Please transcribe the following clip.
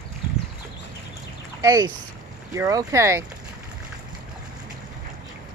Ace, you're okay.